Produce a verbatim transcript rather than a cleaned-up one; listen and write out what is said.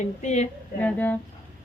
ติเดี๋ยวเดี๋ยว